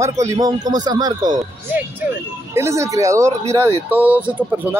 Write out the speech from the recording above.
Marco Limón, ¿cómo estás, Marco? Bien, chévere. Él es el creador, mira, de todos estos personajes.